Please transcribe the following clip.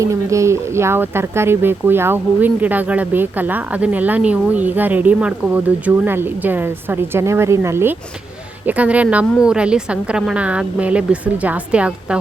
ನಿಮಗೆ ಯಾವ ತರಕಾರಿ ಬೇಕು, ಯಾವ ಹೂವಿನ ಗಿಡಗಳು ಬೇಕಲ್ಲ, ಅದನ್ನೆಲ್ಲ ನೀವು ಈಗ ರೆಡಿ ಮಾಡ್ಕೋಬೋದು ಜೂನಲ್ಲಿ, ಸಾರಿ, ಜನವರಿನಲ್ಲಿ. ಯಾಕಂದರೆ ನಮ್ಮೂರಲ್ಲಿ ಸಂಕ್ರಮಣ ಆದಮೇಲೆ ಬಿಸಿಲು ಜಾಸ್ತಿ ಆಗ್ತಾ.